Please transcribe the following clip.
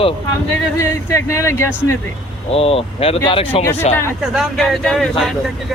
আমি দেখেছি এই টেকনিক্যাল গ্যাস নিতে। ও, এটা তো আরেক সমস্যা।